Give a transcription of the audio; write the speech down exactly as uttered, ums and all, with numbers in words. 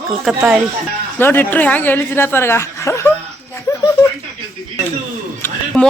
ಕಲ್ಕತ್ತಾ ಎಲಿ ನೋಡ್ರಿ ಇಟ್ರು ಹೆಂಗೆ ಎಲಿ ತಿನ್ನತ್ತಾರಗ.